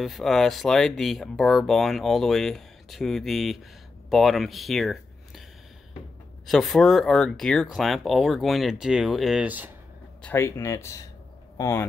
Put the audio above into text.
Slide the barb on all the way to the bottom here. So for our GearKlamp, all we're going to do is tighten it on.